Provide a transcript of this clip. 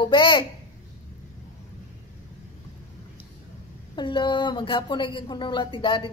Ube. Hala, maghapon na gyud ko na ti daddy.